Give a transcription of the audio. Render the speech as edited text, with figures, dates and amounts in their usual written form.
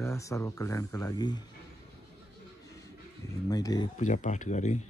सर्वकल्याणको लागि मैले पूजापाठ गरेँ।